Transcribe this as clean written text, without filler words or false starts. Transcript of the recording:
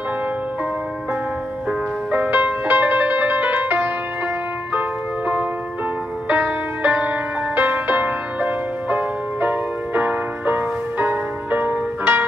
(no speech)